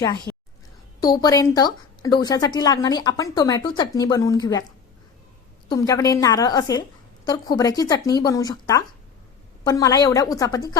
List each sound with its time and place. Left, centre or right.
0.3 s a sound: centre
1.0 s speech: centre
5.6 s speech: centre